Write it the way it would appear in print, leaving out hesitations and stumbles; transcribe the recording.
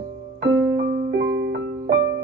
(no speech)